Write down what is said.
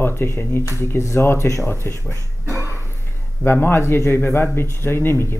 آتش یعنی یه چیزی که ذاتش آتش باشه و ما از یه جایی به بعد به چیزایی نمی‌گیم.